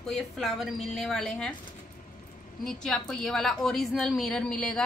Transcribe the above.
आपको ये फ्लावर मिलने वाले हैं। नीचे आपको ये वाला ओरिजिनल मिरर मिलेगा।